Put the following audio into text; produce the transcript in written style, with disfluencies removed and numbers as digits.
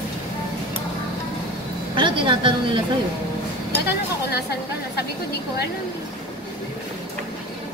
Ano tinatanong nila sa'yo? Tatanong ko kung nasan ka na. Sabi ko, di ko alam.